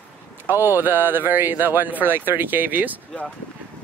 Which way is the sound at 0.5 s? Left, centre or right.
Right.